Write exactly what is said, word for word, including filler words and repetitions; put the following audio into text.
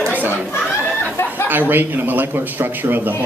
Sorry. Irate in a molecular structure of the whole.